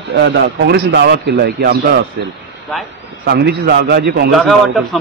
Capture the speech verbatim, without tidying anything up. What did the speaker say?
अ, दा- काँग्रेसने दावा केला आहे की आमचा असेल. काय? सांगलीची जागा जी काँग्रेसने दावा जागा वाटप. केली.